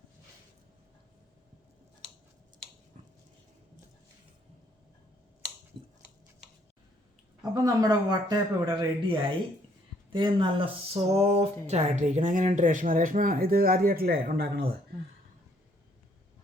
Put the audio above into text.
അപ്പം നമ്മുടെ വട്ടയപ്പം ഇവിടെ റെഡിയായി. ഇത് നല്ല സോഫ്റ്റ് ആയിട്ടിരിക്കണം. എങ്ങനെയുണ്ട് രേഷ്മ? രേഷ്മ ഇത് ആദ്യമായിട്ടല്ലേ ഉണ്ടാക്കണത്?